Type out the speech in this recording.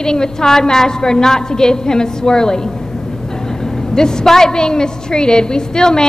With Todd Mashburn not to give him a swirly. Despite being mistreated, we still managed.